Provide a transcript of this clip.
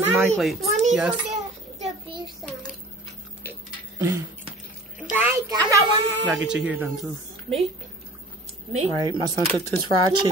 My plates. Yes. The blue sign. Bye, guys. I got one. Gotta get your hair done too. Me? Me? Right. My son cooked his fried chicken.